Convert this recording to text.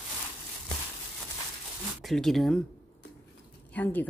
들기름 향기가.